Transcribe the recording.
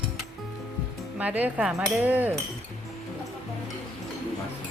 มาเด้อค่ะ มาเด้อ